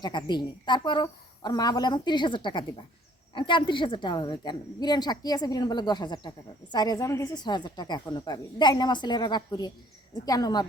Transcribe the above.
টাকা দিইনি। তারপরও ওর মা বলে আমাকে 30,000 টাকা দিবা। আমি কেন 30,000 টাকা পাবে কেন? বিরিয়ানি সাক্ষী আছে, বিরিয়ানি বলে 10,000 টাকা পাবে। 4,000 আমি দিয়েছি, 6,000 টাকা এখনও পাবি। দেয় না আমার ছেলেরা রাগ করিয়ে যে কেন মা।